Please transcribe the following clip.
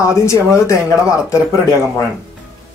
ആദ്യം ചെയ്യുമ്പോൾ തേങ്ങയുടെ വറുത്തരപ്പ് റെഡിയാക്കാൻ പോവാണ്.